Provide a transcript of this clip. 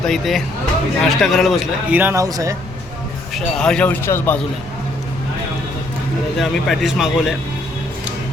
आता इथे नाश्ता करायला बसलो. इराण हाऊस आहे, हज हाऊसच्याच बाजूला. तर ते आम्ही पॅटीस मागवले.